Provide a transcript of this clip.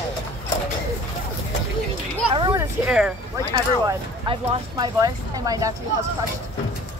Everyone is here. Like everyone. I've lost my voice and my nephew has crushed.